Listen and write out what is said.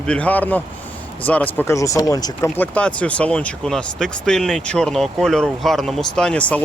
Гарно. Зараз покажу салончик, комплектацію. Салончик у нас текстильний, чорного кольору, в гарному стані. Салон.